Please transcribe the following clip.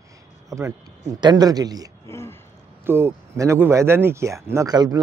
अपने टेंडर के लिए। तो मैंने कोई वायदा नहीं किया, न कल्पना।